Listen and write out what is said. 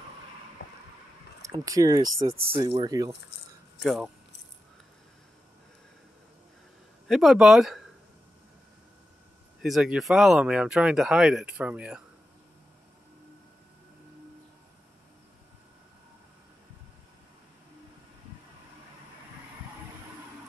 I'm curious to see where he'll go. Hey, bud, bud. He's like, you're following me. I'm trying to hide it from you.